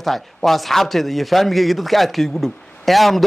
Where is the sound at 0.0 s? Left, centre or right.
Centre.